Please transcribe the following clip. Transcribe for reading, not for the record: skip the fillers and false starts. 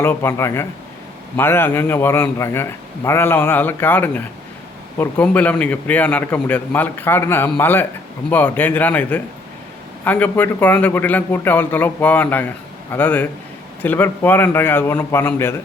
Allow பண்ணுறாங்க. மழை அங்கங்கே வரும்ன்றாங்க. மழைலாம் வந்து அதெல்லாம் காடுங்க. ஒரு கொம்பு இல்லாமல் நீங்கள் ஃப்ரீயாக நடக்க முடியாது. மலை காடுனா மலை ரொம்ப டேஞ்சரான இது. அங்கே போய்ட்டு குழந்த குட்டிலாம் கூப்பிட்டு அவ்வளோ தொலைவு போக வேண்டாங்க. அதாவது சில பேர் போகிறேன்றாங்க, அது ஒன்றும் பண்ண முடியாது.